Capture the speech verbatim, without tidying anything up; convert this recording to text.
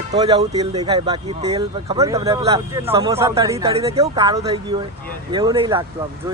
તો જ આવું તેલ દેખાય, બાકી તેલ ખબર તમને પેલા સમોસા તળી તળીને કેવું કાળું થઈ ગયું હોય, એવું નહીં લાગતું આમ. જોઈ.